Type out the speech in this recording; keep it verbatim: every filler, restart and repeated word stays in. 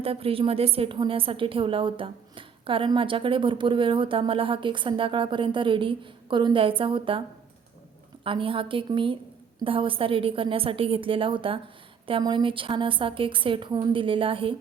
फ्रीजमध्ये सेट होण्यासाठी ठेवला होता, कारण माझ्याकडे भरपूर वेळ होता. मला हा केक संध्याकाळपर्यंत रेडी करून द्यायचा होता आणि हा केक मी दहा वाजता रेडी करण्यासाठी घेतलेला होता, त्यामुळे मी छान असा केक सेट होऊन दिलेला आहे.